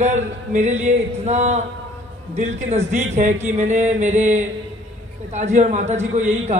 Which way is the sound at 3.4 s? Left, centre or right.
Right.